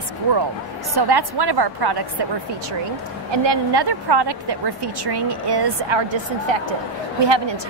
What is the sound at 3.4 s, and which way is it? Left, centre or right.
A woman's voice, right.